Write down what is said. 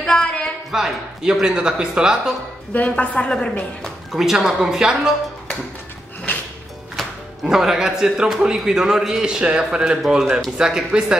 Aiutare? Vai, io prendo da questo lato. Devo impastarlo per bene. Cominciamo a gonfiarlo. No ragazzi, è troppo liquido, non riesce a fare le bolle. Mi sa che questa